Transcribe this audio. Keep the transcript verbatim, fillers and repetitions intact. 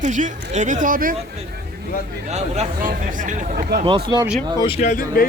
Evet abi. Mahsun abicim hoş geldin.